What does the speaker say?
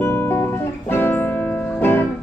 (no speech)